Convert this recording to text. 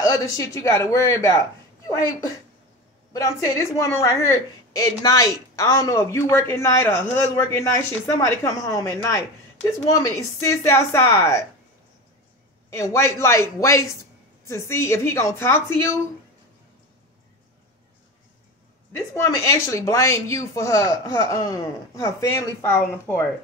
Other shit you got to worry about. You ain't. But I'm telling you, this woman right here at night, I don't know if you work at night or her husband work at night shit. Somebody come home at night. This woman sits outside and wait, like waits to see if he gonna talk to you. This woman actually blamed you for her family falling apart.